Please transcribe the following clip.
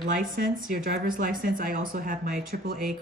License, your driver's license. I also have my AAA.